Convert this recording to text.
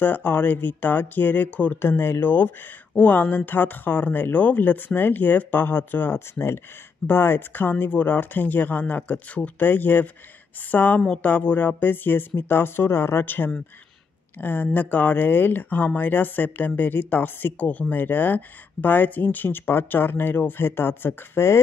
Արևի տակ 3 օր դնելով ու անընդհատ խառնելով լցնել և պահածոյացնել, բայց քանի որ արդեն եղանակը ցուրտ է և սա մոտավորապես ես մի 10 օր առաջ եմ նկարել, համարյա սեպտեմբերի 10-ի կողմերը, բայց ինչ-ինչ պատճառներով հետաձգվեց։